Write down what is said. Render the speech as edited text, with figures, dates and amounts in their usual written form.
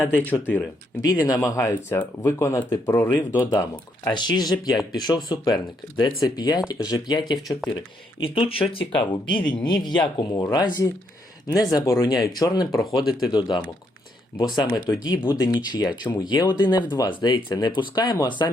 D4. Білі намагаються виконати прорив до дамок. А 6 G5 пішов суперник. DC5, G5, F4. І тут що цікаво, білі ні в якому разі не забороняють чорним проходити до дамок. Бо саме тоді буде нічия. Чому? Е1 F2, здається, не пускаємо, а самі.